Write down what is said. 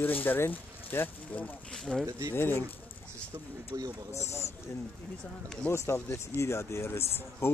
During the rain, yeah, when raining, in most of this area there is.